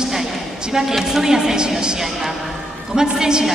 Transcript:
対千葉県染谷選手の試合は小松選手が。